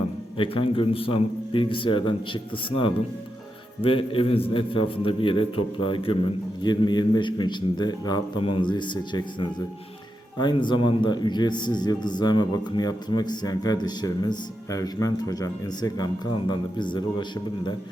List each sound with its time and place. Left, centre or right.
0.3 s a man's voice: left